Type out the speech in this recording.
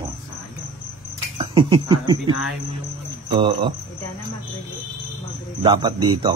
Sayang. Sana binahay mo yung ano. Oo. Dana Dapat dito.